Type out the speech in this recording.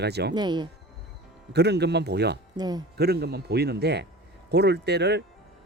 가죠. 네, 예. 그런 것만 보여. 네. 그런 것만 보이는데 그럴 때를.